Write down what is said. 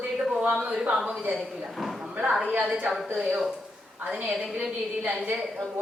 പോവാമെന്ന് ഒരു പാമ്പും വിചാരിക്കില്ല. നമ്മൾ അറിയാതെ ചവിട്ടുകയോ അതിനെ ഏതെങ്കിലും രീതിയിൽ അതിന്റെ.